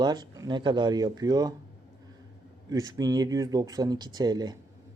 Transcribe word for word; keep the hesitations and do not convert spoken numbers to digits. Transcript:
Ne kadar yapıyor? üç bin yedi yüz doksan iki T L.